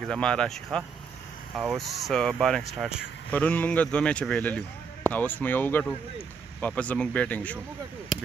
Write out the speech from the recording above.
زما راشي ښه. او اوس بالینګ سټارټ شو. پرون مونږ دوه میچه بیللي او اوس مو یو وګټو، واپس زموږ بیټینګ شو.